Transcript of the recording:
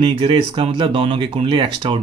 नहीं गिरे, इसका मतलब दोनों की कुंडली एक्स्ट्रा।